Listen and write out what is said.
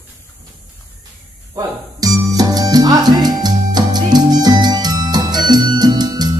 ¿Cuál? Ah, sí. Sí.